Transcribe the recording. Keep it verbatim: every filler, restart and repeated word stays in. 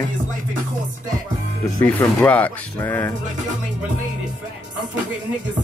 The beef and brocks, man.